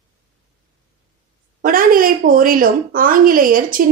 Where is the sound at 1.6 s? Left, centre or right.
Right.